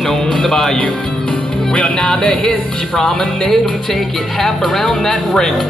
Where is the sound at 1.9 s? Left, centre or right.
Centre.